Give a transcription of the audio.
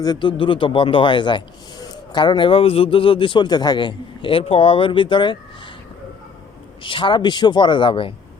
যেহেতু দ্রুত বন্ধ হয়ে যায়, কারণ এভাবে যুদ্ধ যদি চলতে থাকে এর প্রভাবের ভিতরে সারা বিশ্ব পড়ে যাবে।